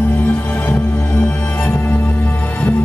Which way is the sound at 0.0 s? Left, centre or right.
Left.